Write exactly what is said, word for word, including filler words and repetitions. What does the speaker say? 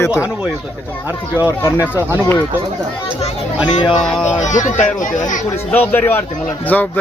येतो. अनुभव येतो त्याच्यामुळे आर्थिक व्यवहार करण्याचा अनुभव येतो आणि अं, जोखीम तयार होते आणि थोडीशी जबाबदारी वाढते मुलांची. जबाबदारी.